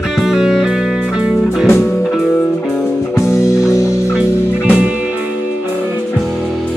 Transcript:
(no speech)